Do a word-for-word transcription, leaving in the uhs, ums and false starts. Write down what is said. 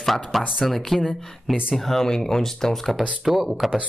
Fato passando aqui, né, nesse ramo em onde estão os capacitor, o capacitor.